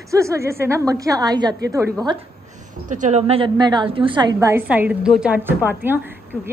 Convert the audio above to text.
सो इस वजह से ना मक्खियाँ आ ही जाती है थोड़ी बहुत। तो चलो मैं डालती हूँ side by side 2-4 चपातियाँ, क्योंकि।